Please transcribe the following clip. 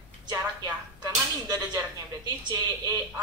Jarak ya, karena ini nggak ada jaraknya, berarti C, E, A.